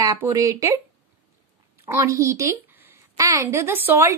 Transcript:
Evaporated on heating, and the salt